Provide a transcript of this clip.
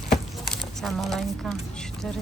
Ця маленька 4.